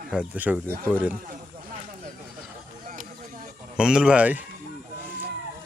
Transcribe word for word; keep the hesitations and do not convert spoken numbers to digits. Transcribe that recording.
সাহায্য সহযোগিতা করেন। মমনুল ভাই।